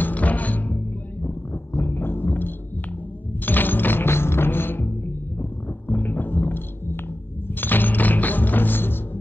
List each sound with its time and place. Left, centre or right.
0.0 s music: left
1.7 s music: left